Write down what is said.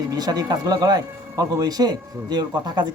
বিয়ে শাদীর কাজগুলো করায় অল্প বয়সে, যে ওর কথা কাজে।